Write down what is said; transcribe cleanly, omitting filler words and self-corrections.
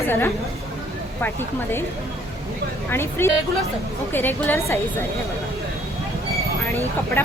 जरा बाटिकमध्ये आणि free. Regular. Okay, regular size आहे हे बघा आणि कपडा.